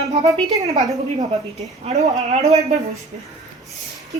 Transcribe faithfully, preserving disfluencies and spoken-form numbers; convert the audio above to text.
ভাপা পিঠে, এখানে বাঁধাকপির ভাপা পিঠে। আরও আরও একবার বসবে। কি।